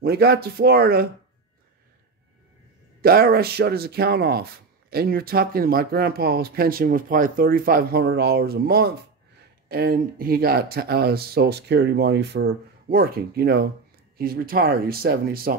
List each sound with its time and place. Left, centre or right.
0.0 s speech: right
3.0 s speech: right